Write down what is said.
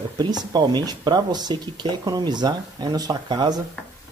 É principalmente para você que quer economizar aí na sua casa.